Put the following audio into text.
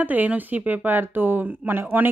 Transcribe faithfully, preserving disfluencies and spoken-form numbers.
তো NOC paper তো মানে অনেক।